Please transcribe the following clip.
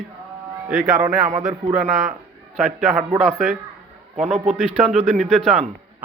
এই কারণে আমাদের পুরানা 4টা হার্ডবোর্ড আছে। কোনো প্রতিষ্ঠান যদি নিতে চান।